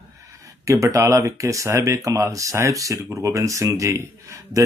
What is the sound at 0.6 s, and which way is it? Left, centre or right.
Speech, right.